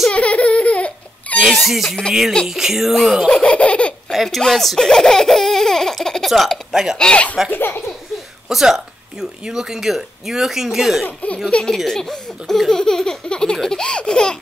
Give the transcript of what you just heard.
This is really cool. I have two heads today. What's up? Back up. Back up. What's up? You looking good. You looking good. You looking good. Looking good. Looking good.